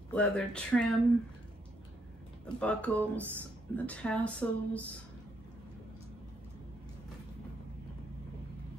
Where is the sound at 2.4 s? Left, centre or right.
Centre.